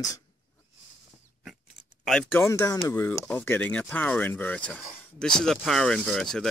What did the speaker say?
I've gone down the route of getting a power inverter. This is a power inverter.